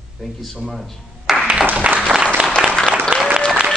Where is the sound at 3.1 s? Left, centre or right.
Centre.